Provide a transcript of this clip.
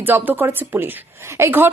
জব্দ করেছে পুলিশ। এই।